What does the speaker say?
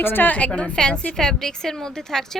একদম ফ্যান্সি ফ্যাব্রিক্সের মধ্যে থাকছে।